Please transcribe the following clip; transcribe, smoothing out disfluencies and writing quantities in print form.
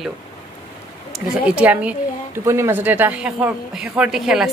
তাৰপিছত এতিয়া আমি টোপনিৰ মাজতে এটা শেষৰটি খেল।